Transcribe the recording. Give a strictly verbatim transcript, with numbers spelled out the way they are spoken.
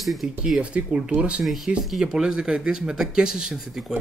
Αισθητική, αυτή η κουλτούρα συνεχίστηκε για πολλές δεκαετίες μετά και σε συνθετικό.